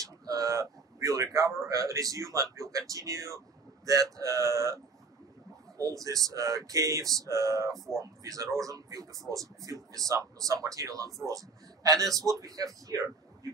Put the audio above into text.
Will recover, resume, and will continue that all these caves formed with erosion will be frozen, filled with some material and frozen. And that's what we have here. You